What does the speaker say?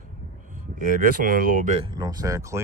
Yeah, this one a little bit, you know what I'm saying, clean.